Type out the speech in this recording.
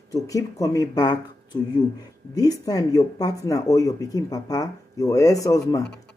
to keep coming back to you. This time, your partner or your pikin papa, your ex-husband.